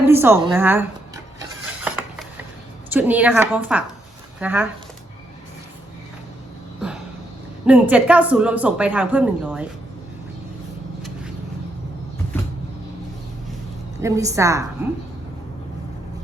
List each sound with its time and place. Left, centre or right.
0.0 s a woman's voice: centre
1.8 s a sound: centre
2.9 s speech: centre
7.7 s speech: centre
14.0 s a woman's voice: centre